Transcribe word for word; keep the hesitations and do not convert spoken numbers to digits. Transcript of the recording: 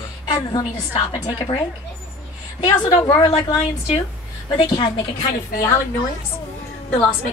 and they'll need to stop and take a break. They also don't roar like lions do, but they can make a kind of meowing noise. They'll also make